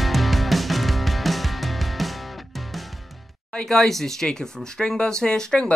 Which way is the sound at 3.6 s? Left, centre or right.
Centre.